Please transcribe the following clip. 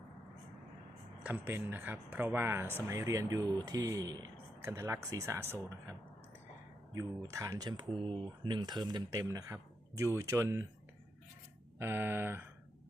ทำเป็นนะครับ เพราะว่าสมัยเรียนอยู่ที่กันทรลักษ์ศรีสะอโศกนะครับ อยู่ฐานแชมพู1เทอมเต็มๆนะครับ อยู่จน